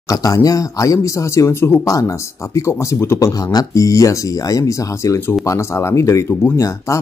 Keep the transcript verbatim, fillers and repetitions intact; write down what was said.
Katanya ayam bisa hasilin suhu panas, tapi kok masih butuh penghangat? Iya sih, ayam bisa hasilin suhu panas alami dari tubuhnya.